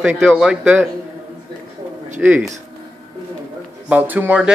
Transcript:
Think they'll like that? Jeez. About 2 more days.